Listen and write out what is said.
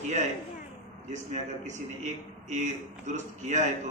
किया है, जिसमें अगर किसी ने एक ए दुरुस्त किया है तो।